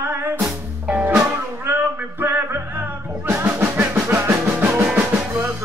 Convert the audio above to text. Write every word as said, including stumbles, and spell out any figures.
Gonna love me, baby, I don't let me cry.